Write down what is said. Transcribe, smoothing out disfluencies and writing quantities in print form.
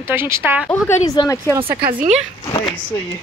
Então a gente tá organizando aqui a nossa casinha. É isso aí.